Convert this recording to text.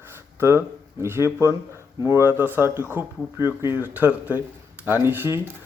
तर हे पण मूळव्याधासाठी खूप उपयोगी ठरते आणि ही.